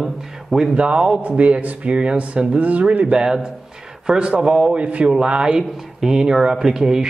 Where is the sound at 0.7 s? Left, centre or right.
Right.